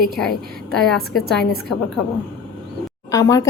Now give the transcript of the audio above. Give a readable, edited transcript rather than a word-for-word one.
খাই, তাই আজকে চাইনিজ খাবার খাবো। আমার।